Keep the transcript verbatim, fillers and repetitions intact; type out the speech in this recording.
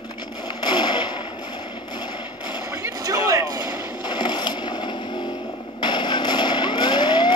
What are you doing?